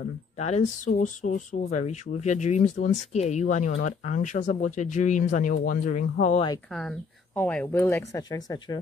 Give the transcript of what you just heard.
That is so, so, so very true. If your dreams don't scare you and you're not anxious about your dreams and you're wondering how I can, how I will, etc., etc.,